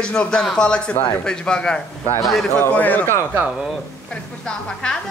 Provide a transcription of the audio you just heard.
De novo, Dani, fala que você pediu pra ir devagar. Vai, vai. E ele foi correndo. Calma, calma. Parece que vou te dar uma facada.